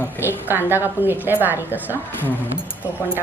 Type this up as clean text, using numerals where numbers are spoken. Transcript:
एक कांदा कापून घेतलाय बारीक असा, तो पण.